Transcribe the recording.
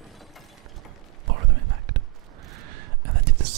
Four of them, in fact. And then did the